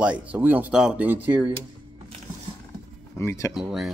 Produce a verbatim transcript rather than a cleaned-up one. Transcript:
Light. So we gonna start with the interior. Let me take my around.